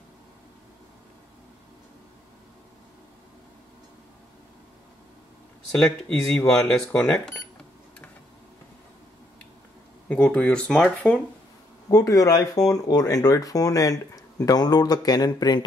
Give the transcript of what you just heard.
Select Easy Wireless Connect. Go to your smartphone, go to your iPhone or Android phone and download the Canon Print.